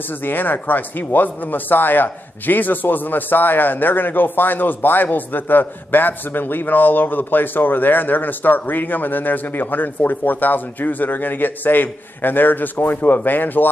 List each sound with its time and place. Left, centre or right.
0.1 s speech: left